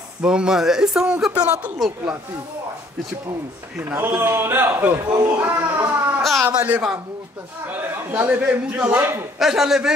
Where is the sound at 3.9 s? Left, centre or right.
Right.